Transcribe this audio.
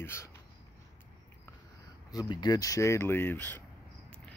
Those will be good shade leaves.